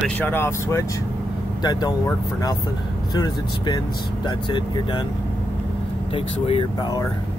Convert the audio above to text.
The shut-off switch, that don't work for nothing. As soon as it spins, that's it, you're done. Takes away your power.